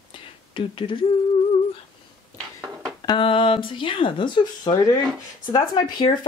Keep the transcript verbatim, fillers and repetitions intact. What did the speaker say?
Do, do, do, do. Um, so yeah, that's exciting. So that's my Pure